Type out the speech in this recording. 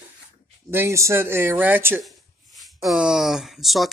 Then you set a ratchet socket.